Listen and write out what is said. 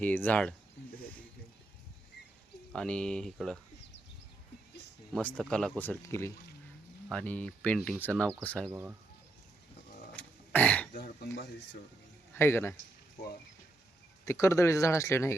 हे झाड आणि इकडं मस्त कलाकुसर केली आणि पेंटिंगचं नाव कसं आहे बघा. झाड पण भारी दिसतं. आहे का नाही? वा. ते कर्दळीचं झाड असले नाही.